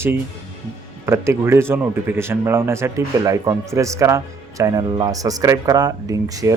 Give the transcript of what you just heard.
प्रत्येक व्हिडिओचं नोटिफिकेशन मिळवण्यासाठी bell icon press करा, चॅनलला सबस्क्राईब करा, लिंक शेअर.